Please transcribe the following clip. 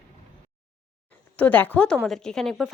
তো দেখো তোমাদেরকে এখানে একবার।